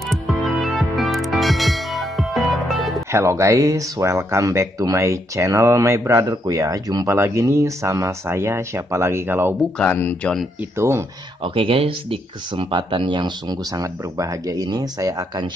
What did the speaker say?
Hello guys, welcome back to my channel, my brotherku ya. Jumpa lagi nih sama saya, siapa lagi kalau bukan John Itung. Oke guys, di kesempatan yang sungguh sangat berbahagia ini saya akan